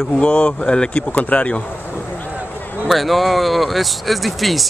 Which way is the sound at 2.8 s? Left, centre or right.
Centre.